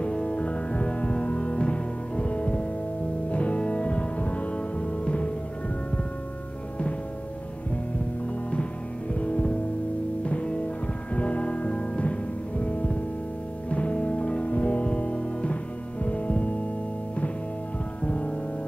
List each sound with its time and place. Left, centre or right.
0.0 s music: left
9.2 s music: left
18.0 s music: left